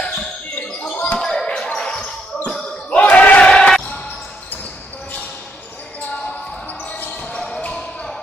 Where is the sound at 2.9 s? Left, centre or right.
Left.